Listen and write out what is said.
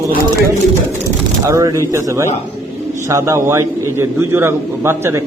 আরো রেডি হইতেছে ভাই। সাদা হোয়াইট, এই যে দুই জোড়া বাচ্চা।